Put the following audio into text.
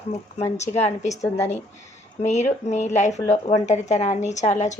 మంచిగా అనిపిస్తుందని, మీరు మీ లైఫ్లో ఒంటరితనాన్ని చాలా.